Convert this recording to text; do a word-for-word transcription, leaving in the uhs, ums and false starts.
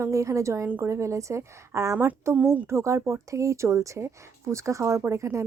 সঙ্গে এখানে জয়েন করে ফেলেছে। আর আমার তো মুখ ঢোকার পর থেকেই চলছে। ফুচকা খাওয়ার পর এখানে।